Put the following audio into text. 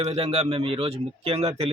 విధంగా మేము ఈరోజు ముఖ్యంగా.